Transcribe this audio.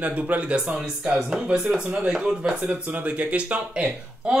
Na dupla ligação, nesse caso, um vai ser adicionado aqui, outro vai ser adicionado aqui. A questão é,